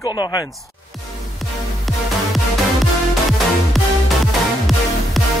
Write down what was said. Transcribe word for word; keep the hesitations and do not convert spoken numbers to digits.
Got on our hands?